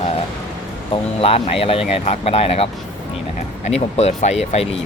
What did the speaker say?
ตรงร้านไหนอะไรยังไงทักมาได้นะครับ นี่นะฮะอันนี้ผมเปิดไฟหรี่